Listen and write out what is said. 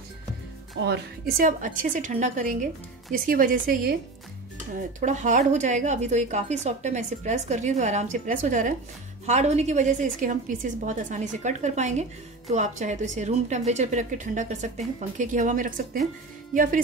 और इसे अब अच्छे से ठंडा करेंगे, जिसकी वजह से ये थोड़ा हार्ड हो जाएगा। अभी तो ये काफ़ी सॉफ्ट है, मैं इसे प्रेस कर रही हूँ तो आराम से प्रेस हो जा रहा है। हार्ड होने की वजह से इसके हम पीसेस बहुत आसानी से कट कर पाएंगे। तो आप चाहे तो इसे रूम टेम्परेचर पर रख के ठंडा कर सकते हैं, पंखे की हवा में रख सकते हैं, या फिर।